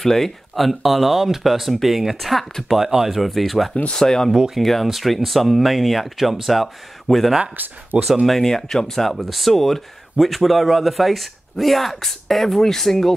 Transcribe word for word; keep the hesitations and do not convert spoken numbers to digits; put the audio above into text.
An unarmed person being attacked by either of these weapons, say I'm walking down the street and some maniac jumps out with an axe or some maniac jumps out with a sword, which would I rather face? The axe, every single